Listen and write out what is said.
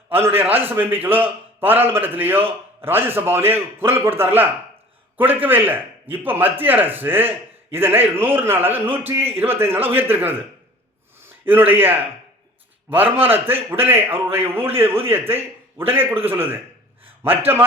அதனுடைய ராஜ்யசபா எம்பிக்களோ பாராளுமன்றத்திலேயோ ராஜ்யசபாவிலேயோ குரல் கொடுத்தார்களா? கொடுக்கவே இல்லை. இப்போ மத்திய அரசு இதனை 100 நாளாக 125 நாளாக உயர்த்திருக்கிறது. இதனுடைய வருமானத்தை உடனே, அவருடைய ஊதியத்தை உடனே கொடுக்க சொல்லுது. மற்ற